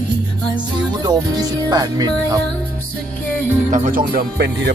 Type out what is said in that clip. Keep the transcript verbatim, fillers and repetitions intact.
Silk Dome ยี่สิบแปด มิลครับ ตั้งก็ช่องเดิมเป็นที